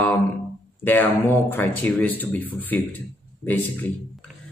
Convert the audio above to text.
There are more criteria to be fulfilled, basically.